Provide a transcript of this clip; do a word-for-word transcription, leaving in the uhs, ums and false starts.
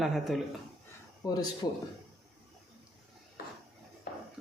மிளகாத்தூள் ஒரு ஸ்பூன்.